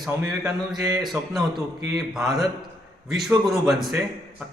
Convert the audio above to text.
સ્વામી વિવેકાનંદનું જે સ્વપ્ન હતું કે ભારત વિશ્વગુરુ બનશે.